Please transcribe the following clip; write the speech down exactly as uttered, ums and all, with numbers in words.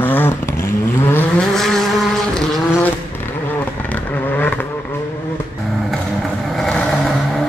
(no speech)